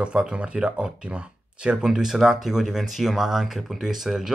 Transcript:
Ho fatto una partita ottima, sia dal punto di vista tattico, difensivo, ma anche dal punto di vista del gioco.